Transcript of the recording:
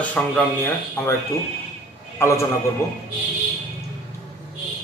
সংগ্রাম নিয়ে আমরা একটু আলোচনা করব।